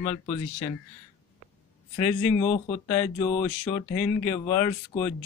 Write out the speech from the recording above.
Position. Phrasing वो होता है जो शॉर्ट हैंड के वर्ड्स को।